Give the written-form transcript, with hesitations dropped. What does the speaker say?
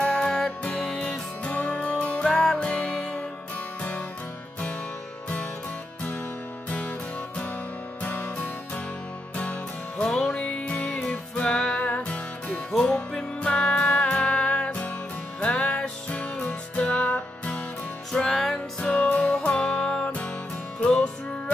This world I live. Only if I could open my eyes, I should stop trying so hard. Closer.